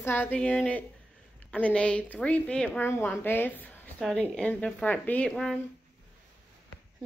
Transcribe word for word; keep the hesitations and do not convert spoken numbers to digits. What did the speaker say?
Inside the unit, I'm in a three bedroom, one bath, starting in the front bedroom.